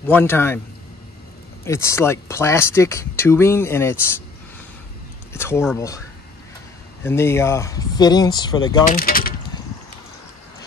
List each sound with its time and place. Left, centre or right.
0.0 s speech: centre
1.6 s speech: centre
5.3 s speech: centre
7.1 s speech: centre
8.9 s speech: left